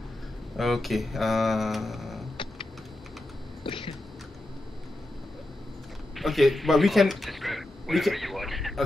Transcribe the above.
Okay. Okay, but we can.